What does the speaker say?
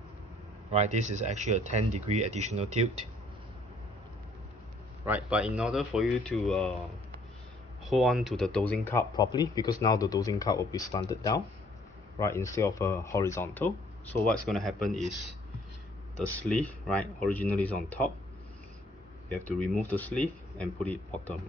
Right, this is actually a 10-degree additional tilt. Right, but in order for you to hold on to the dosing cup properly, because now the dosing cup will be slanted down, right, instead of a horizontal. So what's going to happen is the sleeve, right, originally is on top. You have to remove the sleeve and put it bottom.